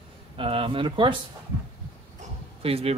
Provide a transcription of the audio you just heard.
And of course, please be